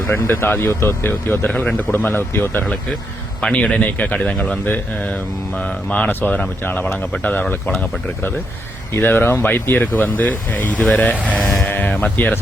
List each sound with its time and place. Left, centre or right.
0.1 s speech: left
0.7 s speech: left
1.5 s speech: centre
1.9 s speech: left
2.1 s speech: left
3.5 s speech: centre
5.5 s speech: left
8.9 s speech: left